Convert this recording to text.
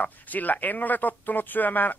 Sillä en ole tottunut syömään.